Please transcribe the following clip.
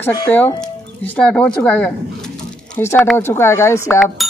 सकते हो स्टार्ट हो चुका है, स्टार्ट हो चुका है गाइस। आप।